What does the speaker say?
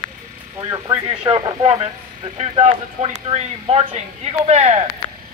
For your preview show performance, the 2023 Marching Eagle Band.